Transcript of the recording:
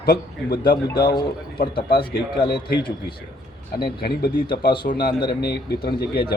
લગભગ બધા મુદ્દાઓ પર તપાસ ગઈકાલે થઈ ચૂકી છે અને ઘણી બધી તપાસોના અંદર એમને બે ત્રણ જગ્યાએ.